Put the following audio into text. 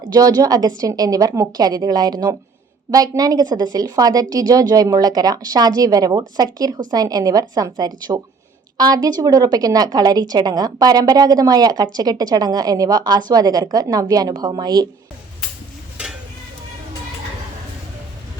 Jojo Augustine എന്നിവർ മുഖ്യാതിഥികളായിരുന്നു. വൈജ്ഞാനിക സദസ്സിൽ ഫാദർ ടിജോ ജോയ് മുള്ളക്കര, ഷാജി വരവൂർ, സക്കീർ ഹുസൈൻ എന്നിവർ സംസാരിച്ചു. ആദ്യ ചുവടുറപ്പിക്കുന്ന കളരി ചടങ്ങ്, പരമ്പരാഗതമായ കച്ചകെട്ട് ചടങ്ങ് എന്നിവ ആസ്വാദകർക്ക് നവ്യാനുഭവമായി.